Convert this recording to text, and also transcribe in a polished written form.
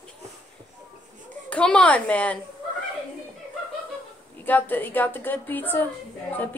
Come on, man. You got the good pizza? Is that